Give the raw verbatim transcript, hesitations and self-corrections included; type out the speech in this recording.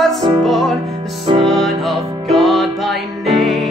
Was born, the Son of God by name.